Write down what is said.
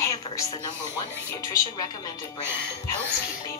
Pampers, the #1 pediatrician recommended brand, helps keep baby.